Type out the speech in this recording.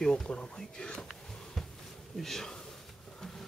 わからないけど。よいしょ。